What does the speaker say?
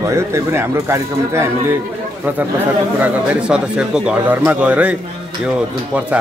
भयो। तैपनि हाम्रो कार्यक्रम चाहिँ हामीले प्रचार प्रसारको कुरा गर्दाखेरि सदस्यहरूको घर घरमा गएरै यो जुन पर्चा।